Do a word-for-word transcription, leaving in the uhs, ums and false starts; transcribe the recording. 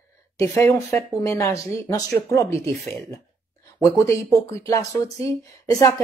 Te fè yon fèt pou menaj li, nan strip club li te fè l. Wè kote ipokrit la soti, e sa.